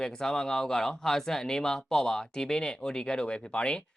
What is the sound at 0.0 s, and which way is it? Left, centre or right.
Speech, centre.